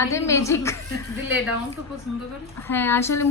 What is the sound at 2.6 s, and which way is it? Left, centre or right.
Speech, centre.